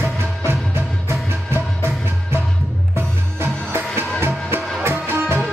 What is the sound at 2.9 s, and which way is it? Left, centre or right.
Music, right.